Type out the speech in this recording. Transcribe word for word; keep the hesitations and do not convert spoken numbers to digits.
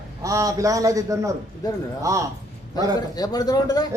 ఆ పిల్లగాళ్ళు అయితే ఇద్దరు ఉన్నారు. ఇద్దరు ఉన్నారా? ఆ, మరి ఏ పడితే ఉంటుందా?